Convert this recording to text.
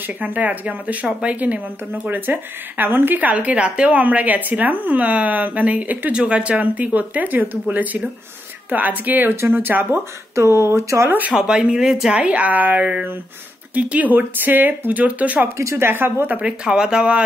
সেখানটায় আজকে আমাদের সবাইকে নেমন্তন্ন করেছে। এমনকি কালকে রাতেও আমরা গেছিলাম, মানে একটু জোগাড় জান্তি করতে, যেহেতু বলেছিল, তো আজকে ওর জন্য যাব। তো চলো সবাই মিলে যাই, আর কি কি হচ্ছে পুজোর তো সবকিছু দেখাবো, তারপরে খাওয়া দাওয়া।